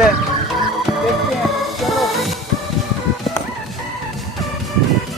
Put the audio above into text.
देखते हैं, चलो।